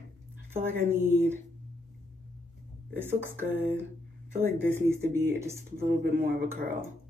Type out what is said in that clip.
I feel like I need, this looks good. I feel like this needs to be just a little bit more of a curl.